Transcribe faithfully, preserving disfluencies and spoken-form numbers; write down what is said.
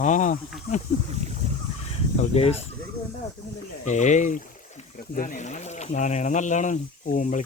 ആ ഗൈസ്, ഏയ്, നനയണ നല്ലതാണ്. പോകുമ്പോഴേക്ക്.